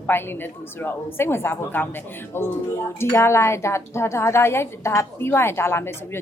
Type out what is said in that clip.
ပိုင်းလေးနဲ့သူဆိုတော့ဟိုစိတ်ဝင်စားဖို့ကောင်းတယ်ဟိုဒီဟာလိုက်ဒါဒါဒါဒါရိုက်ဒါပြီးသွားရင်ဒါလာမယ်ဆိုပြီးတော့။